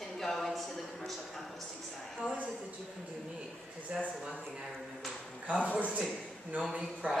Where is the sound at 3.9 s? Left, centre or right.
Right.